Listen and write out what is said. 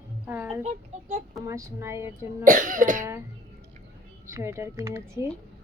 আর আমার সোনাইয়ের জন্য একটা সোয়েটার কিনেছি।